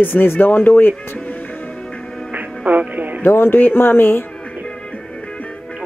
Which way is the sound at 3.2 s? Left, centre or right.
Left.